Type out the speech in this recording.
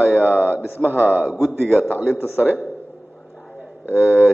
Dhismaha guddiga tacliinta sare.